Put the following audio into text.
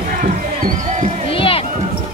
Lien.